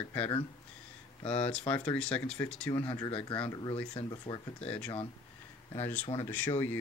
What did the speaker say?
Pattern. It's 5/32 52 100. I ground it really thin before I put the edge on, and I just wanted to show you.